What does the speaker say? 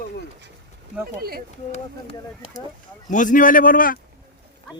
मोजणीवाले बोलवा.